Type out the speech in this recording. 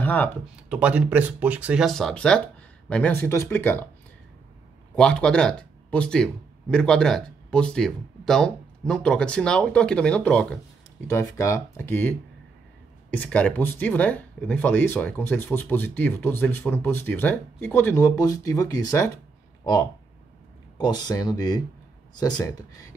Rápido. Estou partindo do pressuposto que você já sabe, certo? Mas mesmo assim estou explicando. Ó. Quarto quadrante, positivo. Primeiro quadrante, positivo. Então, não troca de sinal, então aqui também não troca. Então vai ficar aqui, esse cara é positivo, né? Eu nem falei isso, ó, é como se eles fossem positivos, todos eles foram positivos, né? E continua positivo aqui, certo? Ó, cosseno de 60.